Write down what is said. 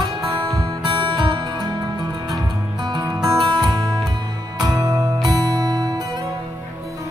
(no speech)